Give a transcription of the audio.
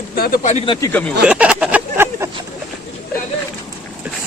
नाही तर पाणी नक्की कमी होईल.